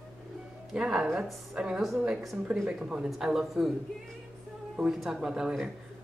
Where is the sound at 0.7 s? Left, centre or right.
Centre.